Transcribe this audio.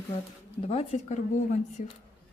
20 карбованців.